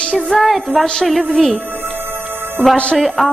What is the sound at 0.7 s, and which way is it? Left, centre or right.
Speech, left.